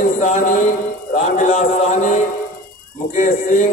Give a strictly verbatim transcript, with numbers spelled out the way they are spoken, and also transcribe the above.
Sahni, Ramvilas Sahni, Mukesh Singh.